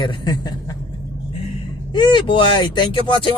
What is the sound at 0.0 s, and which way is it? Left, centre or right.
Speech, centre.